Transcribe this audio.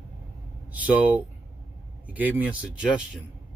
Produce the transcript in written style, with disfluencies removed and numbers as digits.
So he gave me a suggestion.